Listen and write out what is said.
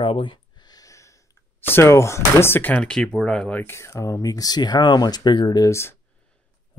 Probably. So this is the kind of keyboard I like. You can see how much bigger it is.